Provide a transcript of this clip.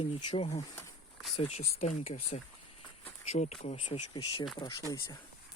Нічого, все чистеньке, все чітко, ось очки ще пройшлися.